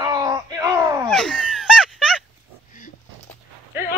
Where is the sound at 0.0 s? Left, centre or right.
Centre.